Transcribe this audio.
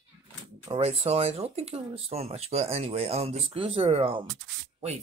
Alright, so I don't think it'll restore much, but anyway, the screws are, Wait.